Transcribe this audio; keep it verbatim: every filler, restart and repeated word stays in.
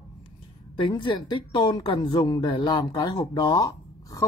Tính diện tích tôn cần dùng để làm cái hộp đó.